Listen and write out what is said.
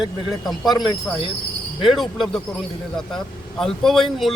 वेगवेगळे कंपार्टमेंट्स आहेत, बेड उपलब्ध करून दिले जातात. अल्पवयीन मुलं.